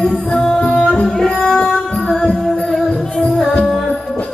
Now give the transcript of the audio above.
สอนรามพระราม